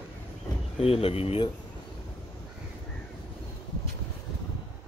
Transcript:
ये लगी हुई है।